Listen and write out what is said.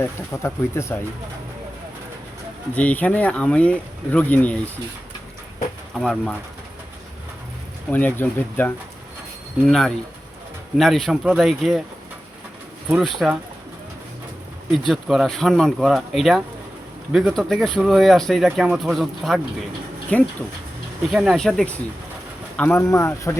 একটা কথা কইতে চাই যে এখানে আমি রোগী নিয়ে আইছি, আমার মা উনি একজন বৃদ্ধা নারী। নারী সম্প্রদায়কে পুরুষরা ইজ্জত করা, সম্মান করা, এটা বিগত থেকে শুরু হয়ে আসছে, এটা কিয়ামত পর্যন্ত থাকবে। কিন্তু এখানে এসে দেখছি আমার মা সঠিক।